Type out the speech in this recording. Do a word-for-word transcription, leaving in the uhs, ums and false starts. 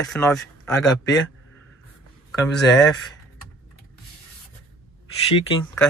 F nove H P, câmbio Z F, chique, hein?